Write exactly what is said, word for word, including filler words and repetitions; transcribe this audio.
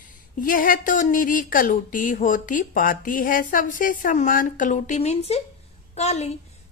यह तो निरी कलूटी होती, पाती है सबसे सम्मान। कलूटी मीन्स काली।